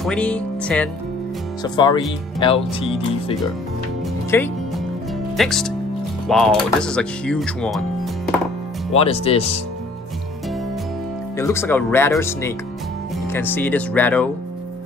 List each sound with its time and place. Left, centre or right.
0.0 s speech: centre
4.3 s music: centre
5.4 s speech: centre
8.9 s speech: centre
11.3 s speech: centre